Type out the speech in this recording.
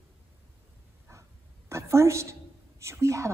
But first, should we have